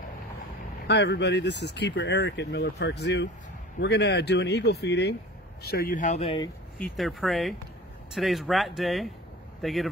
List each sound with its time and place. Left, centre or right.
0.8 s speech: left
6.8 s speech: centre